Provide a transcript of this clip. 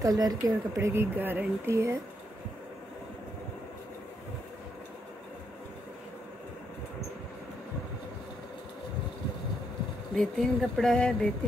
Colour की और कपड़े की गारंटी है। बेहतरीन कपड़ा है, बेहतरीन।